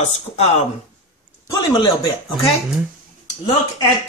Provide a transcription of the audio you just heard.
Pull him a little bit, okay? Mm-hmm. Look at